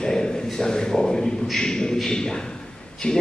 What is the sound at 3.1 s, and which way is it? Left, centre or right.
Speech, centre.